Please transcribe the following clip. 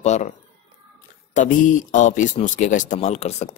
पर, तभी आप इस नुस्खे का इस्तेमाल कर सकते।